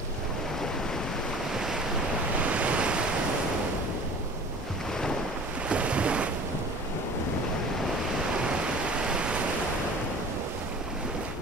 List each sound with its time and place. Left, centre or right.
1.5 s waves: centre
2.5 s waves: right
5.7 s waves: centre
8.5 s waves: centre